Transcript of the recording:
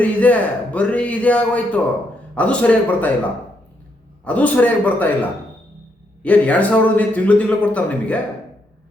ಇದೆ, ಬರೀ ಇದೇ ಆಗೋಯ್ತು. ಅದು ಸರಿಯಾಗಿ ಬರ್ತಾ ಇಲ್ಲ, ಅದು ಸರಿಯಾಗಿ ಬರ್ತಾ ಇಲ್ಲ. ಏನು 2000 ತಿಂಗಳು ತಿಂಗಳು ಕೊಡ್ತಾರೆ ನಿಮಗೆ?